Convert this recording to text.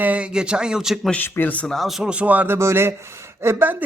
Geçen yıl çıkmış bir sınav sorusu vardı böyle. Ben de